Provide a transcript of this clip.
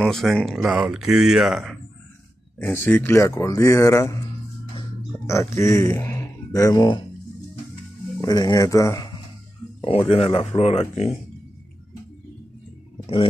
Conocen la orquídea Encyclia cordigera. Aquí vemos, miren esta, cómo tiene la flor aquí. Miren.